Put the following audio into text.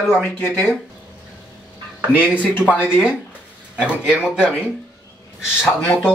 আলু আমি কেটে নিয়ে নিছি একটু পানি দিয়ে। এখন এর মধ্যে আমি স্বাদ মতো।